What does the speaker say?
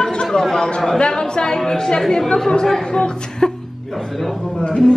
Daarom zei ik, ik zeg, die heb ik ook voor mezelf gekocht.